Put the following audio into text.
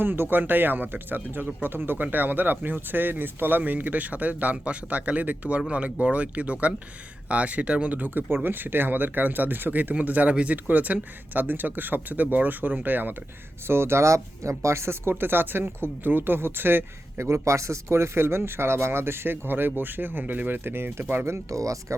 দোকানটাই আমাদের, চাঁদনী চকের প্রথম দোকানটাই আমাদের। আপনি হচ্ছে নিচতলা মেইন গেটের সাথে ডান পাশে তাকালেই দেখতে পারবেন অনেক বড় একটি দোকান, আর সেটার মধ্যে ঢুকে পড়বেন, সেটাই আমাদের। কারণ চাঁদনী চকে ইতিমধ্যে যারা ভিজিট করেছেন, চাঁদনী চকের সবচেয়ে বড় শোরুমটাই আমাদের। সো যারা পারচেস করতে চাচ্ছেন খুব দ্রুত হচ্ছে এগুলো পারচেস করে ফেলবেন, সারা বাংলাদেশে ঘরে বসে হোম ডেলিভারিতে নিয়ে নিতে পারবেন। তো আজকে।